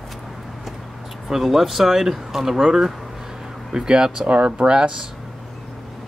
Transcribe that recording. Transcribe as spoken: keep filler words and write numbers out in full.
For the left side on the rotor, we've got our brass.